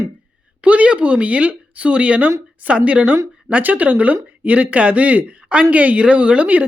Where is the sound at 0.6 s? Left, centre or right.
Right.